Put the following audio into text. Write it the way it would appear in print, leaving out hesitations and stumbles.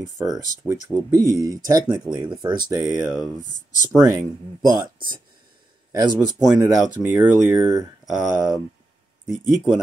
21st, which will be technically the first day of spring, but as was pointed out to me earlier, the